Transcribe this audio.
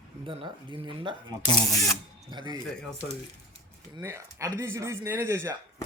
ఇదన్నా దీని నిండా మొత్తం ఓపెన్. అది వస్తుంది. అటు తీసి తీసి నేనే చేశా.